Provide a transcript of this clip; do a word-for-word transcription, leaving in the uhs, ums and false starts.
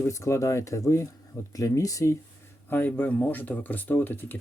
Ви складаєте, ви от для місій А і Б можете використовувати тільки.